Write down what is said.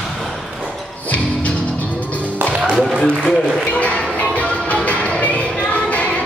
Lift is good.